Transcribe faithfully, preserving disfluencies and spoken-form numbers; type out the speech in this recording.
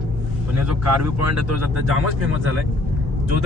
पण या जो कार्वी पॉईंट आहे तो सध्या जामच फेमस झालाय. जो.